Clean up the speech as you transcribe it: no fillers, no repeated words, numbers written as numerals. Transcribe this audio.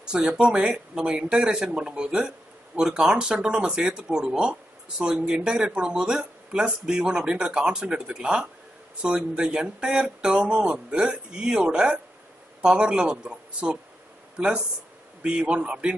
So எப்பவுமே நம்ம integration பண்ணும்போது ஒரு கான்ஸ்டன்ட்டும் நம்ம சேர்த்து போடுவோம். ஸோ இங்கே இன்டகிரேட் பண்ணும்போது பிளஸ் b1 அப்படின்ற கான்ஸ்டன்ட் எடுத்துக்கலாம். ஸோ இந்த என்டையர் டேர்மும் வந்து ஈயோட பவர்ல வந்துடும். So plus b1 அப்படின்ற.